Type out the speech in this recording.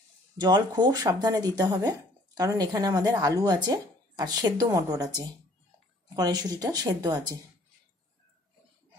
জল খুব সাবধানে দিতে হবে, কারণ এখানে আমাদের আলু আছে আর সেদ্ধ মটর আছে, কড়াইশুঁটিটা সেদ্ধ আছে।